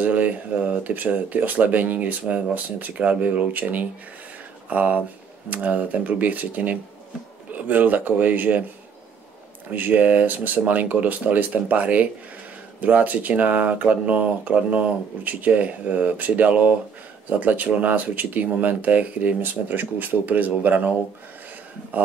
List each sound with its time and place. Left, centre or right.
0.0 s speech: right
9.7 s speech: right